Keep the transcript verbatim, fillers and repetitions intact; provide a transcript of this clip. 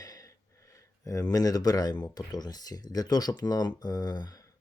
Е, Ми не добираємо потужності. Для того, щоб нам е,